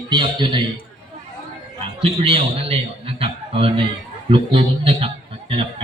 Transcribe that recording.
เตรียมอยู่ใน คลิปเรียวนั่นแล้วนะครับก็ในลูกอมนะครับก็จะรับ